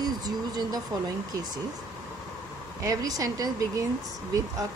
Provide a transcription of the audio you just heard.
Is used in the following cases. Every sentence begins with a